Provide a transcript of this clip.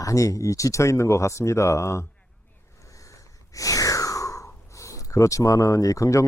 많이 지쳐 있는 것 같습니다. 그렇지만은 이 긍정.